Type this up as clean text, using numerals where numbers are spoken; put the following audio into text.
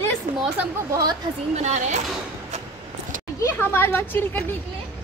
इस मौसम को बहुत हसीन बना रहे हैं। ये हम आज वहाँ चिल करने के लिए।